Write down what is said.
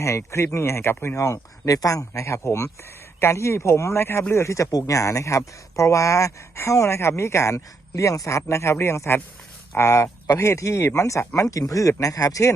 ให้คลิปนี้ให้กับพี่น้องได้ฟังนะครับผม การที่ผมนะครับเลือกที่จะปลูกหญ้านะครับ เพราะว่าเฮานะครับมีการเลี้ยงสัตว์นะครับเลี้ยงสัตว์ ประเภทที่มันกินพืชนะครับ เช่น